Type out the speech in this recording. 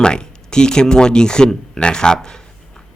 ม่ที่เข้มงวดยิ่งขึ้นนะครับ